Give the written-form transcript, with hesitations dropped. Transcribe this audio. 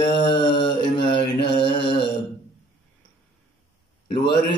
يا ام عناب الورد.